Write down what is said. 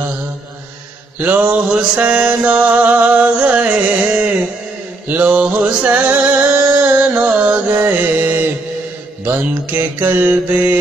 लो हुसैन आ गए, लो हुसैन आ गए, बन के कल्बे।